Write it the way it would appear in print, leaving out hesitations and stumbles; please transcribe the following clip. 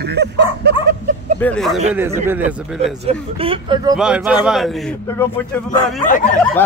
Beleza, beleza, beleza, beleza. Vai, vai, vai. Pegou a pontinha do nariz. Vai.